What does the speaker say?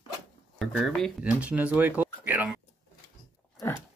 Kirby, he's inching his way close. Get him.